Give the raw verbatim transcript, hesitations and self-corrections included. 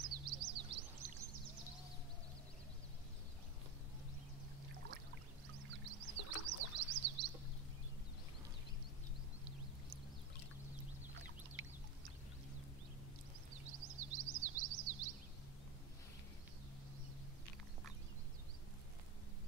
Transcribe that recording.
(no speech)